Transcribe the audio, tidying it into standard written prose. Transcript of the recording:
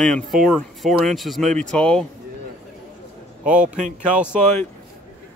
And 4 inches maybe tall. All pink calcite.